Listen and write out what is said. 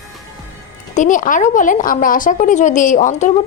তিনি আরও বলেন, আমরা আশা করি যদি এই অন্তর্বর্তী